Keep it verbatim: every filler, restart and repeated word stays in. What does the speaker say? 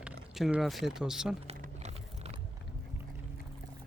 Kömür afiyet olsun.